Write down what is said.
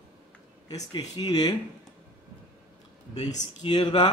es que gire de izquierda